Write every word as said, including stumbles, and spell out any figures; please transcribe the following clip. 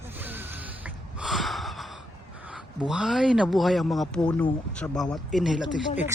Buhay na buhay ang mga puno sa bawat inhale at exhale.